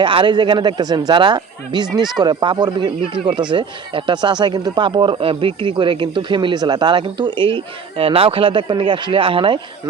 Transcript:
আর এই যেখানে দেখতেছেন যারা বিজনেস করে, পাপড় বিক্রি করতেছে, একটা চাচাই কিন্তু পাপড় বিক্রি করে কিন্তু ফ্যামিলি চালায়, তারা কিন্তু এই নাও খেলা দেখবেন নাকি অ্যাকচুয়ালি আহা নাই।